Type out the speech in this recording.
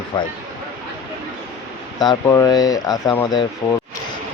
5। তারপরে আছে আমাদের 4।